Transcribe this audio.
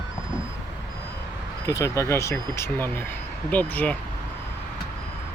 Tutaj bagażnik utrzymany dobrze.